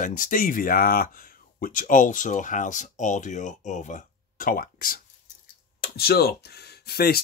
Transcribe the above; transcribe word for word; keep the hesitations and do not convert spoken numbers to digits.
D V R, which also has audio over coax. So, face